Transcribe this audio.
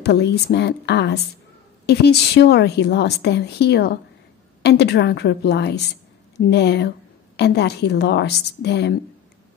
Policeman asks if he's sure he lost them here, and the drunk replies no, and that he lost them.